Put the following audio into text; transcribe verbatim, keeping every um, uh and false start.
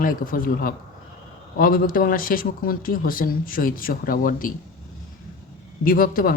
একে ফজলুল হক। অবিভক্ত বাংলার শেষ মুখ্যমন্ত্রী হোসেন শহীদ সোহরাওয়ার্দী। বিভক্ত বাংলা।